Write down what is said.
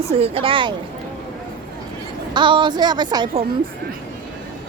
สือก็ได้ เอาเสื้อไปใส่ผม